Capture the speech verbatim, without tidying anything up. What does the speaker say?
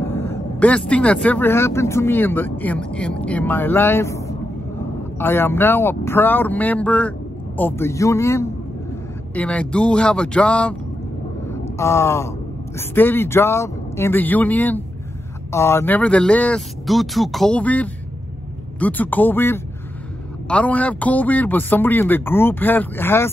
Best thing that's ever happened to me in the in, in, in my life. I am now a proud member of the union, and I do have a job, uh, steady job in the union. Uh, nevertheless, due to COVID, due to COVID, I don't have COVID, but somebody in the group has, has.